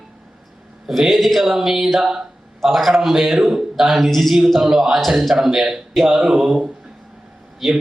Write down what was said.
వేదికల మీద పలకడం వేరు, దాని నిజ జీవితంలో ఆచరించడం వేరు. గారు.